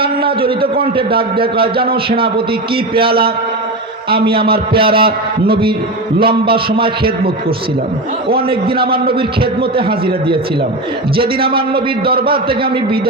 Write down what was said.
কান্না জড়িত কণ্ঠে ডাক দেখায়, জানো সেনাপতি কি পেয়ালা? আমি আমার পেয়ারা নবীর লম্বা সময় খেদমত করছিলাম, অনেকদিন আমার নবীর খেদমতে হাজিরা দিয়েছিলাম। যেদিন আমার নবীর দরবার থেকে আমি বিদায়